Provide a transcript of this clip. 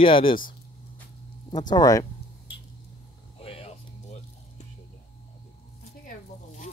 Yeah, it is. That's all right. Okay, Allison, what should I do? I think I rolled a.